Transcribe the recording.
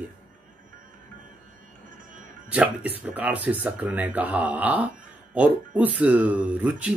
जब इस प्रकार से शक्र ने कहा और उस रुचि।